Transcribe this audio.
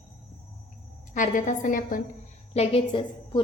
अर्ध्या तासाने आपण लगेचच.